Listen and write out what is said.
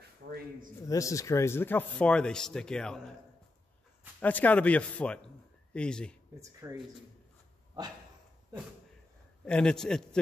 Crazy. This is crazy. Look how far they stick out. That's got to be a foot. Easy. It's crazy. And it's